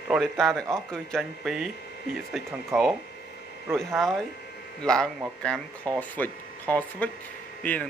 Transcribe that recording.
រាល់ data ទាំងអស់គឺចេញពី ESX ខាងក្រោមរួចហើយឡើងមកកាន់ core switch។ Core switch វានឹង